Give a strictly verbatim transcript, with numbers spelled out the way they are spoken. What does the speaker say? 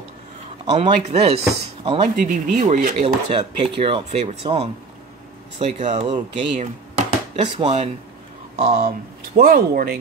Unlike this, unlike the D V D where you're able to pick your own favorite song, it's like a little game. This one, um, spoiler warning.